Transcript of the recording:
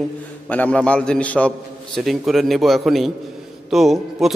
মানে আমরা মাল জিনিস সব সেটিং করে নেব এখনই। তো প্রথম।